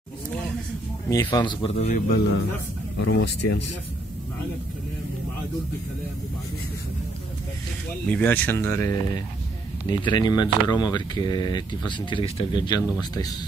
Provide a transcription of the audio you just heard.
Miei fans, guardate che bella Roma Ostiense. Mi piace andare nei treni in mezzo a Roma perché ti fa sentire che stai viaggiando ma stai